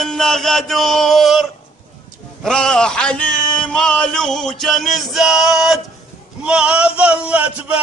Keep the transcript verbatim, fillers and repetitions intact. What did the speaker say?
غدور، راح لي مالو كان الزاد ما ظلت.